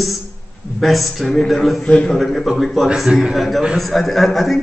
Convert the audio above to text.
Best any development or any public policy governance. I think.